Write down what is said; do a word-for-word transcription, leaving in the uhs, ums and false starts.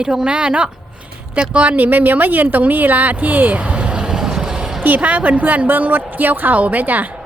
ทงหน้าเนาะ แต่ก่อนนี่แม่เหมียวมายืนตรงนี้ละที่ ที่พาเพื่อนๆเบิ้งรถเกี่ยวเข่าแม่จ้ะ